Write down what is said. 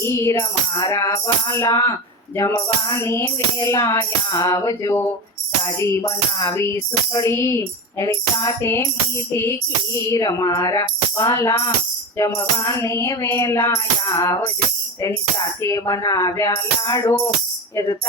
ખીર, મારા વાલા જમવાની વેલા આવજો. તાજી બનાવી સુખડી, એની સાથે મીઠી ખીર, મારા વાલા જમવાને વેલા આવજો. તેની સાથે બનાવ્યા લાડુ એ.